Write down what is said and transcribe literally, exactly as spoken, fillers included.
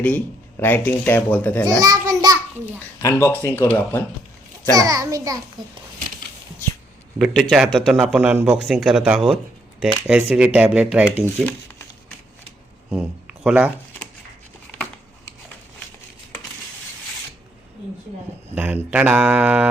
D writing tab बोलतात त्याला. चला, आपण दाखवूया. अनबॉक्सिंग करू आपण, चला. चला, मी दाखवतो. बिट्टूच्या हातातून आपण अनबॉक्सिंग करत आहोत ते L C D tablet रायटिंगची. हं, खोला. ढाणटाणा.